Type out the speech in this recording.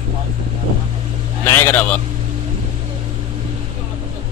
நயகராவா?